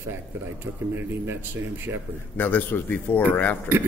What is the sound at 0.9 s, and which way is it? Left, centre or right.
A man's voice, right.